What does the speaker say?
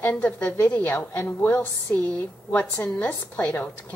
End of the video, and we'll see what's in this Playdoh.